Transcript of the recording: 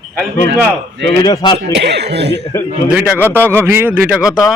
দুইটা কত কফি? দুইটা কত?